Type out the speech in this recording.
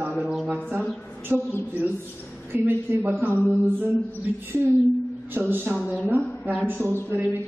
Beraber olmaktan çok mutluyuz. Kıymetli bakanlığımızın bütün çalışanlarına vermiş oldukları emek.